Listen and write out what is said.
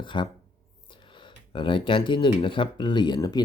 ครับ รายการที่1นะครับเป็นเหรียญนะพี่